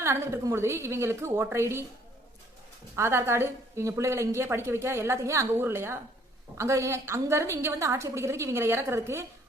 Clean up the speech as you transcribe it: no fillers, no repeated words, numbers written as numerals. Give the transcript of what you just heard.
நடந்துகிட்டு இருக்கும்பொழுது இவங்களுக்கு voter ID, Aadhaar card, இவங்க பிள்ளைகளை இங்கேயே படிக்க வைக்க எல்லாத்தையும் அங்க ஊர் இல்லையா? அங்க இருந்து இங்க வந்து ஆட்சியை பிடிக்கிறதுக்கு இவங்களை இறக்குறதுக்கு.